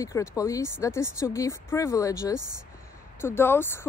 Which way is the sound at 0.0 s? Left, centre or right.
Centre.